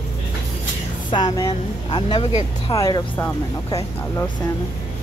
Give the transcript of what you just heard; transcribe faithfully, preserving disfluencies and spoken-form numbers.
Salmon. I never get tired of salmon, okay? I love salmon.